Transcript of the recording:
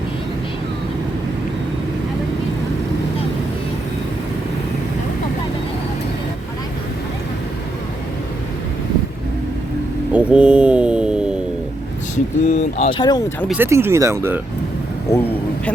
오호. 지금 촬영 장비 세팅 중이다, 형들. 어우, 펜.